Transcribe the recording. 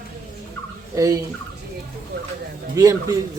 এই বিএনপি।